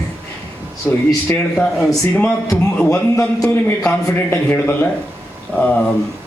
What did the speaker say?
So ಇಷ್ಟು ಹೇಳ್ತಾ, cinema ತುಂಬ ಒಂದಂತೂ ನಿಮಗೆ ಕಾನ್ಫಿಡೆಂಟಾಗಿ ಹೇಳಬಲ್ಲೆ.